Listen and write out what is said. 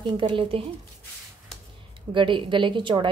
कर लेते हैं। गले की चौड़ाई।